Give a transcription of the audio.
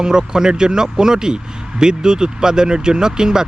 সংরক্ষণের জন্য, কোনোটি বিদ্যুৎ উৎপাদনের জন্য কিংবা